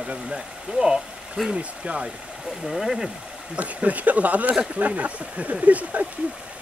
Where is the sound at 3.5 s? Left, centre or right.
Right.